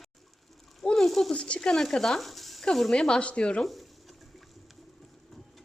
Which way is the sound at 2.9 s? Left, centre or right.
Left.